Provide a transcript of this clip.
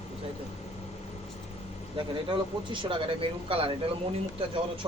দেখেন, এটা হলো 2500 টাকা, এটা মেরুন কালার, এটা হলো মণিমুক্তা জহরত।